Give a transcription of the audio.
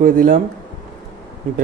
করে দিলাম।